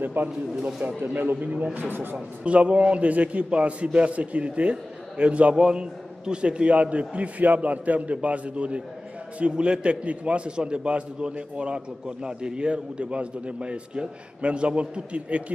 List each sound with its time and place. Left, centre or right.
0.0 s a man's voice: right
0.6 s a man's voice: centre
1.0 s speech: right
1.3 s a man's voice: right
1.8 s speech: right
2.4 s a man's voice: right